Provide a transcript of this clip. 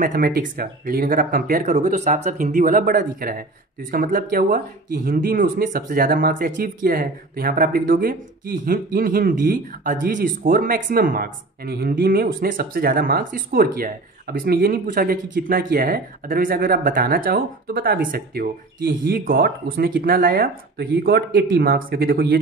Mathematics का, लेकिन अगर आप कंपेयर करोगे तो साफ साफ हिंदी वाला बड़ा दिख रहा है। तो इसका मतलब क्या हुआ कि हिंदी में उसने सबसे ज़्यादा मार्क्स अचीव किया है। तो यहाँ पर आप लिख दोगे कि in Hindi Aziz score maximum marks, यानी हिंदी में उसने सबसे ज़्यादा मार्क्स स्कोर किया है। अब इसमें ये नहीं पूछा गया कि कितना किया है, अदरवाइज अगर आप बताना चाहो तो बता भी सकते हो कि he got, उसने कितना लाया, तो he got 80 marks, क्योंकि देखो ये।